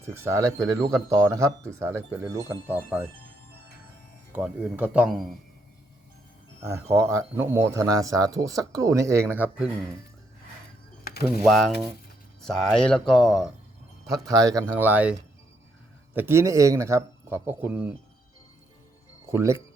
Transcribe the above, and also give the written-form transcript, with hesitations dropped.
ศึกษาแลกเปลี่ยนเรียนรู้กันต่อนะครับ ศึกษาแลกเปลี่ยนเรียนรู้กันต่อไป ก่อนอื่นก็ต้อง ขออนุโมทนาสาธุสักครู่นี้เองนะครับเพิ่งวางสายแล้วก็ ทักทายกันทางไลน์ ตะกี้นี่เองนะครับ ขอบพระคุณ คุณเล็ก